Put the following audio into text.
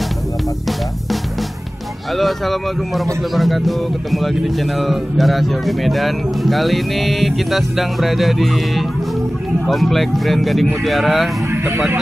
Halo, assalamualaikum warahmatullahi wabarakatuh. Ketemu lagi di channel Garasi Hobi Medan. Kali ini kita sedang berada di Komplek Grand Gading Mutiara, tepatnya.